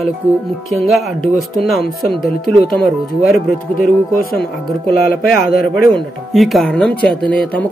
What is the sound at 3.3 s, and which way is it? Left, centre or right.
Speech, left.